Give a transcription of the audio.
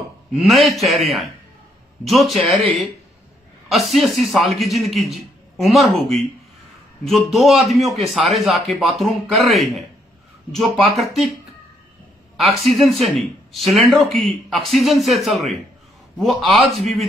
नए चेहरे आए, जो चेहरे 80-80 साल की जिनकी उम्र हो गई, जो दो आदमियों के सहारे जाके बाथरूम कर रहे हैं, जो प्राकृतिक ऑक्सीजन से नहीं सिलेंडरों की ऑक्सीजन से चल रहे हैं, वो आज भी।